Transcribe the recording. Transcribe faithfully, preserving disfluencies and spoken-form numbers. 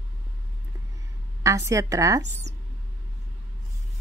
Hacia atrás.